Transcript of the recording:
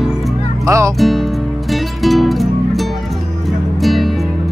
Oo.